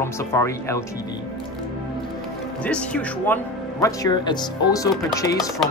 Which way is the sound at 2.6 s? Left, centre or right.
Centre.